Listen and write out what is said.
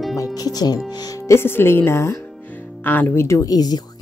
My kitchen. This is Lena and we do easy cooking.